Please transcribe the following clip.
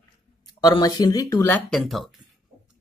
और मशीनरी 2,10,000।